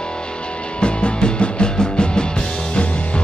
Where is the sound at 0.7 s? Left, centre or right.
Left.